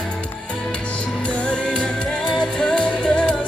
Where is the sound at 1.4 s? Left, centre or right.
Left.